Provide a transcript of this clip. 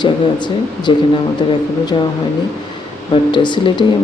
জায়গা আছে যেখানে আমাদের এখনও যাওয়া হয়নি, বাট সিলেটেই।